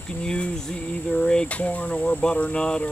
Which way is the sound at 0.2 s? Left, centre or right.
Centre.